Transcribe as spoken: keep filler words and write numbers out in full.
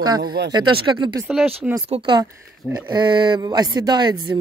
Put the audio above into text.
Это ж как, ну, представляешь, насколько э, оседает земля.